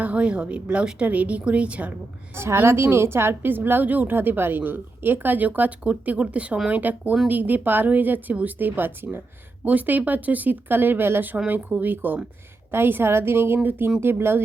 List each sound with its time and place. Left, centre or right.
0.0 s a woman's voice: centre
2.3 s a woman's voice: right